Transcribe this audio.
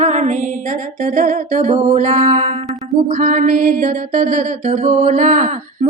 मुखाने दत्त दत्त बोला, मुखाने दत्त दत्त बोला.